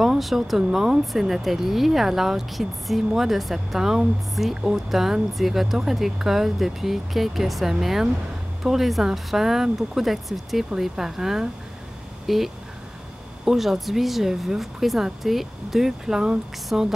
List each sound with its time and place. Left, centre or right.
0.0 s speech: centre
13.5 s speech: centre